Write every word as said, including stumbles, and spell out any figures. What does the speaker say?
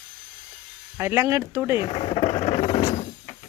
അതിലങ്ങ് എടുത്തൂടെ.